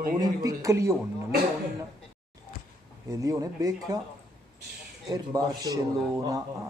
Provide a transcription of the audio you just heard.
Olympique Lyon, Lyon. E Lione becca e Barcellona.